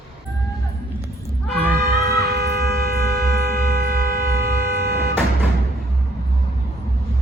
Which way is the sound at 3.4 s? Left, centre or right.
Right.